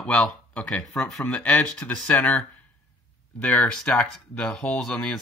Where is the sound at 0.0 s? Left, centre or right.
Centre.